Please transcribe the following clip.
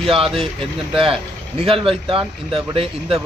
முடியாது என்கின்ற நிகழ்வைத்தான் இந்த.